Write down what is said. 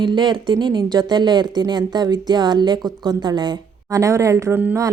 ಇಲ್ಲೇ ಇರ್ತೀನಿ, ನಿನ್ನ ಜೊತೆಯಲ್ಲೇ ಇರ್ತೀನಿ ಅಂತ ವಿದ್ಯಾ ಅಲ್ಲೇ ಕುತ್ಕೊತಾಳೆ. ಮನೆಯವರೆಲ್ರೂ.